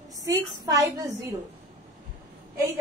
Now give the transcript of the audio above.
650। এই।